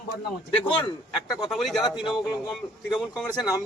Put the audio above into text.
দেখুন, একটা কথা বলি, যারা তৃণমূল কংগ্রেসের নাম।